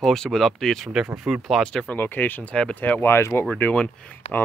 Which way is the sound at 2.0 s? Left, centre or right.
Left.